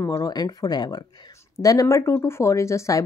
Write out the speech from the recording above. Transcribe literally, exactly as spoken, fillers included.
Tomorrow and forever. The number two two four is a cyber.